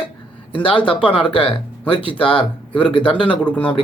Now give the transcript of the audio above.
இந்த ஆள் தப்பாக நடக்க முயற்சித்தார், இவருக்கு தண்டனை கொடுக்கணும்.